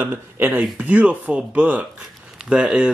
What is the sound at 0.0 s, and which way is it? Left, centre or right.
Speech, right.